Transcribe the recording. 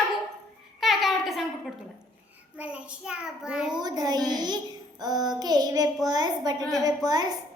शाबू. काय काय आवडतं सांग पटपट तुला. मला शाबू, दही, केळी वेपर्स, बटाटे वेपर्स.